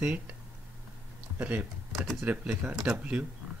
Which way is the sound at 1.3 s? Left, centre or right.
Right.